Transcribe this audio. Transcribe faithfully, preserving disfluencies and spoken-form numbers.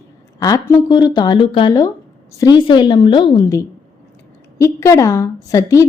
ఆత్మకూరు తాలూకాలో శ్రీశైలంలో ఉంది. ఇక్కడ సతీ.